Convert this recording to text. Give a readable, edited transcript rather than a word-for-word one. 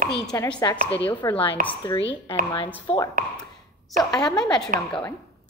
The tenor sax video for lines 3 and lines 4. So I have my metronome going.